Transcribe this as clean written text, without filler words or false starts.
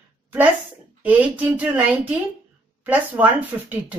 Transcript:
plus 8 into 19 plus 152.